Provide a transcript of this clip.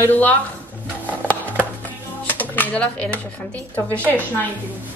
קניידלך. יש פה קניידלך, אלה שהכנתי. טוב, יש שניים כאילו.